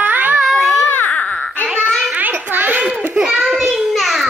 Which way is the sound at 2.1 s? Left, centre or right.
Right.